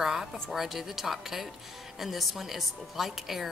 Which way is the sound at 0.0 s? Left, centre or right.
Centre.